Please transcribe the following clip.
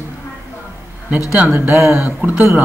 Next அந்த கொடுத்துருக்குற.